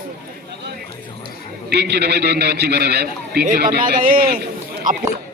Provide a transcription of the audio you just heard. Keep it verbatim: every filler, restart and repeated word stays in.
तीन चेंडूमध्ये दोन धावांची गरज आहे. तीन चेंडू दोन धावांची गरज.